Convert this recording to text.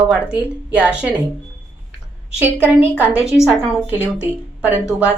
वाढतील या आशेने शेतकऱ्यांनी कांद्याची साठवणूक केली होती, परंतु.